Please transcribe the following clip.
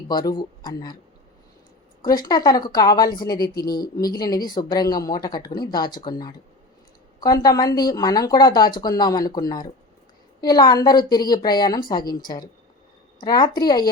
బరువు అన్నారు. కృష్ణ తనకు కావాల్సినది తిని మిగిలినది శుభ్రంగా మూట కట్టుకుని దాచుకున్నాడు. కొంతమంది మనం కూడా దాచుకుందాం అనుకున్నారు. ఇలా అందరూ తిరిగి ప్రయాణం సాగించారు. రాత్రి అయ్యే.